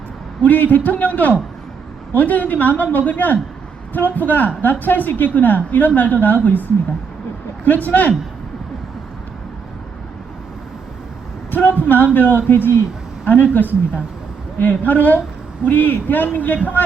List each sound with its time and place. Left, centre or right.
0.4 s a woman's voice: left
11.5 s a woman's voice: left